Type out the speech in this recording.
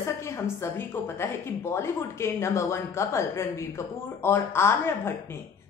जैसा कि हम सभी को पता है कि बॉलीवुड के नंबर 1 कपल रणबीर कपूर और आलिया भट्ट ने